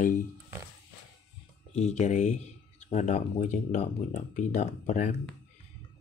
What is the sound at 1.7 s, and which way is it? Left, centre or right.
Speech, left.